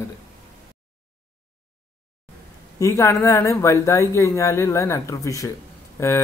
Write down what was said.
ഈ കാണുന്നതാണ് വലുതായി കഴിഞ്ഞാലുള്ള നട്ടർ ഫിഷ്.